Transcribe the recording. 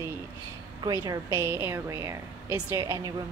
The Greater Bay Area. Is there any room?